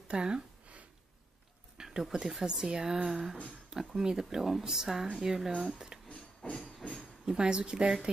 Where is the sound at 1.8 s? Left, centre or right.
Centre.